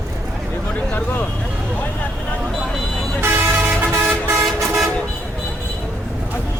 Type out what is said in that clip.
Recording.